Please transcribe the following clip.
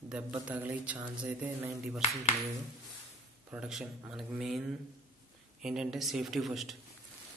దెబ్బ తగిలే ఛాన్స్ అయితే 90% లేదు. ప్రొటెక్షన్ మనకి మెయిన్ ఏంటంటే సేఫ్టీ ఫస్ట్.